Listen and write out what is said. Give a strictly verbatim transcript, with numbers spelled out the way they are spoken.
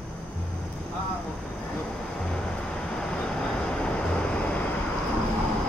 Ah, okay. Good.